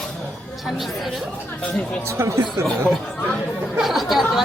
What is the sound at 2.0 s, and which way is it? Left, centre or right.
Speech, right.